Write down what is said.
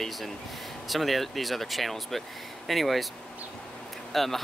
And some of these other channels. But anyways, I